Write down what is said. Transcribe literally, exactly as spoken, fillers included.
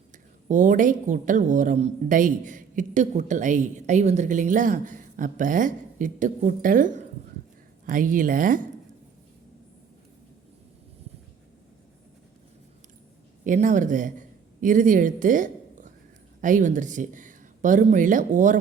ஓடை கூட்டல் ஓரம். டை இட்டு கூட்டல் ஐ, ஐ வந்திருக்கு இல்லைங்களா? அப்போ இட்டு கூட்டல் ஐயில் என்ன வருது? இறுதி எழுத்து ஐ வந்துருச்சு. வருமொழியில் ஓரம்.